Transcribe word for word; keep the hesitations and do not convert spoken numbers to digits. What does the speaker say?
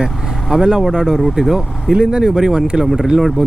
ಅವೆಲ್ಲ ಓಡಾಡೋ ರೂಟ್ ಇದು. ಇಲ್ಲಿಂದ ನೀವು ಬರೀ ಒನ್ ಕಿಲೋಮೀಟ್ರ್. ಇಲ್ಲಿ ನೋಡ್ಬೋದು.